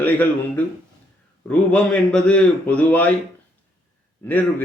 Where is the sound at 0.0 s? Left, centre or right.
Centre.